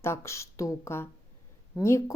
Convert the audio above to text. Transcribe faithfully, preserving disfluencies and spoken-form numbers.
Так штука. Ніколи.